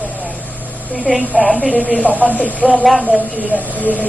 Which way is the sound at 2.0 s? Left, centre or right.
Right.